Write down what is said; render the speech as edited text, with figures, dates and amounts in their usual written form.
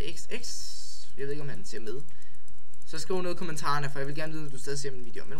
XX. Jeg ved ikke, om han ser med. Så skriv noget i kommentarerne, for jeg vil gerne vide, om du stadig ser min video. Men